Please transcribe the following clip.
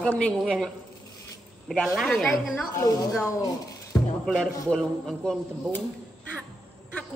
Kami ngungah bejalai. Nadai ngena lunggo. Keluar kebun angkung tebung. Tak.